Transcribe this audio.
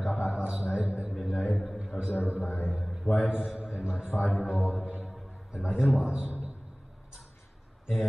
Got back last night at midnight. I was there with my wife and my 5-year-old and my in-laws.